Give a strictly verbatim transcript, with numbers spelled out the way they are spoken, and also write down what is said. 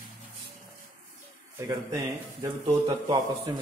क्या करते हैं, जब दो तत्व आपस में।